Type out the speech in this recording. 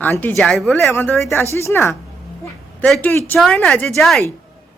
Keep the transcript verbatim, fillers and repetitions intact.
Aunty যায় বলে আমাদের বাড়িতে আসিস না? তো একটু ইচ্ছা হয় না যে যাই?